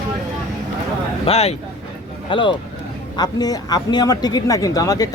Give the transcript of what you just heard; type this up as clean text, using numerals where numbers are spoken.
ভাই হ্যালো, আপনি আমার টিকিট না কিন্তু আমাকে।